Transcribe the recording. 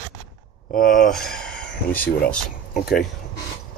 Let me see what else. Okay.